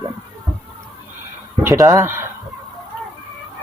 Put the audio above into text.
সেটা।